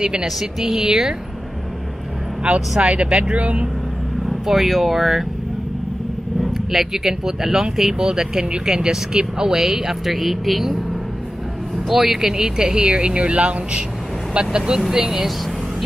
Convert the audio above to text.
Even a city here outside the bedroom for your, like, you can put a long table that you can just skip away after eating, or you can eat it here in your lounge. But the good thing is